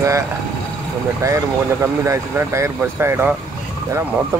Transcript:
கொஞ்சம் டயர் கொஞ்சம் கம்மி தான் ஆச்சுன்னா டயர் பஸ்ட் ஆகிடும். ஏன்னா மொத்தம்.